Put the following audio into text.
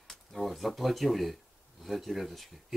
Вот, заплатил ей за эти веточки.